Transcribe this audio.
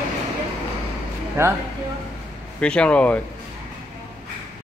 Nhá. Quy xem rồi.